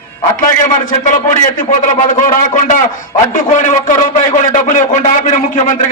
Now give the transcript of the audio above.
అట్లాగే మన చింతలపూడి ఎత్తిపోతల పథకం రాకుండా అడ్డుకొని ఒక్క రూపాయి కూడా డబ్బులు ఇవ్వకుండా ఆపిన ముఖ్యమంత్రి.